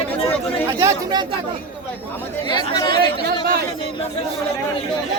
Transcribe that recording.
আচ্ছা, তোমরা।